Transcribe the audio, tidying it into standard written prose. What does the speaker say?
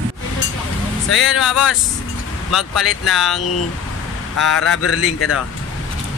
So yun mga boss, magpalit ng rubber link ito.